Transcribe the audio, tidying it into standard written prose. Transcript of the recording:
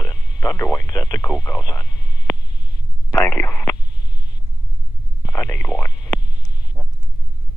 Thunderwings, that's a cool call sign. Thank you. I need one.